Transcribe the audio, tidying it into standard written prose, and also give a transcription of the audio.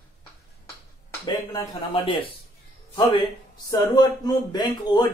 બેંકના ખાનામાં ડેશ. હવે શરૂઆતનું બેંક ઓવર.